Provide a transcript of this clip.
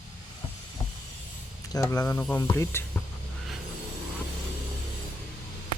Cap লাগানো complete.